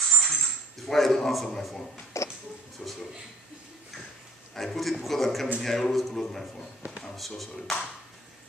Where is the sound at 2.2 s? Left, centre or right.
Left.